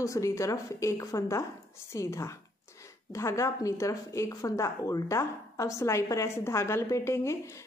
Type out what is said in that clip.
दूसरी तरफ एक फंदा सीधा, धागा अपनी तरफ एक फंदा उल्टा। अब सिलाई पर ऐसे धागा लपेटेंगे।